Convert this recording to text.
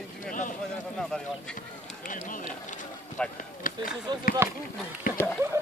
2014 e përmend Ariani. Hajde. Mos të zot se ta.